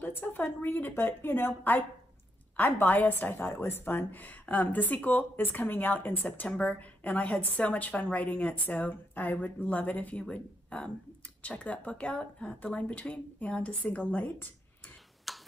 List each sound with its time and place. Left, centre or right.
0.2 s a woman's voice: left
15.3 s tick-tock: centre